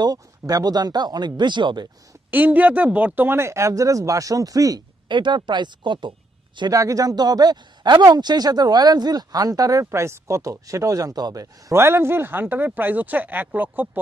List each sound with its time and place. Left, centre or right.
0.0 s speech: right
2.3 s speech: right
3.3 s speech: right
6.7 s speech: right
9.8 s speech: right
11.7 s speech: right